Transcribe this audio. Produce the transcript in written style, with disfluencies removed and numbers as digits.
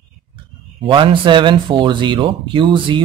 1740 Q0.